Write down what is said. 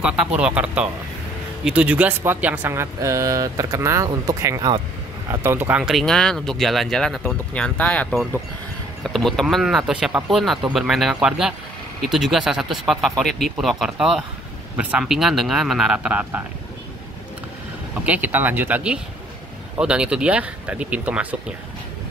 Kota Purwokerto. Itu juga spot yang sangat terkenal untuk hangout atau untuk angkringan, untuk jalan-jalan, atau untuk nyantai, atau untuk ketemu temen atau siapapun, atau bermain dengan keluarga. Itu juga salah satu spot favorit di Purwokerto bersampingan dengan Menara Teratai. Oke, kita lanjut lagi. Oh, dan itu dia tadi pintu masuknya.